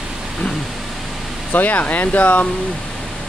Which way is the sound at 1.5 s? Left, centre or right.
Left.